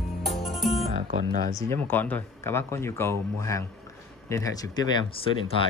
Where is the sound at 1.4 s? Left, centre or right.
Centre.